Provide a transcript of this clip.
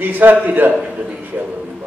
Bisa tidak Indonesia lebih